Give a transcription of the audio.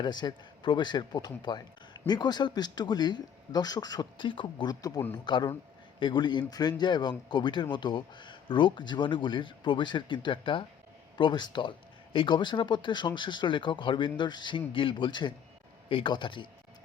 ভাইরাসের প্রবেশের প্রথম পয়েন্ট। মিউকোসাল পৃষ্ঠগুলি দর্শক সত্যিই খুব গুরুত্বপূর্ণ, কারণ এগুলি ইনফ্লুয়েঞ্জা এবং কোভিডের মতো রোগ জীবাণুগুলির প্রবেশের কিন্তু একটা প্রবেশস্থল। এই গবেষণাপত্রের সংশ্লিষ্ট লেখক হরবিন্দর সিং গিল বলছেন এই কথাটি।